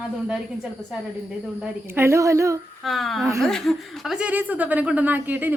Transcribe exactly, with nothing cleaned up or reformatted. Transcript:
അതുകൊണ്ടായിരിക്കും ചിലപ്പോൾ ചരടിന്റെ ഇതുകൊണ്ടായിരിക്കും. Hello hello. ആ, അപ്പൊ- അപ്പൊ ശരി, സുതപ്പനെ കൊണ്ടുവന്നാക്കിയിട്ട് ഇനി.